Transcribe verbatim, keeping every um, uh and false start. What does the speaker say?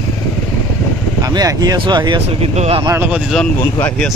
আমি আহি আছোঁ, আহি আছোঁ, কিন্তু আমাৰ লগত যিজন বন্ধু আহি আছে।